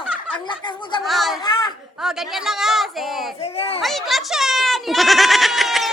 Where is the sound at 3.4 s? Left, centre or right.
Left.